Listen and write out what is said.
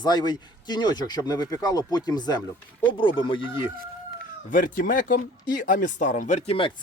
Зайвий тіньочок, щоб не випікало потім землю. Обробимо її вертімеком і амістаром. Вертімек —